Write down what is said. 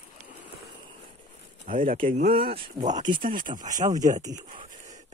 A ver, aquí hay más. Buah, aquí están hasta pasados ya, tío.